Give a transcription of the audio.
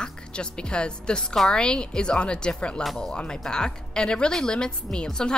Just because the scarring is on a different level on my back and it really limits me. Sometimes.